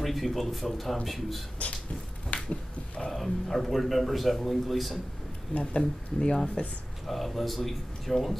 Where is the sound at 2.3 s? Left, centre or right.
Left.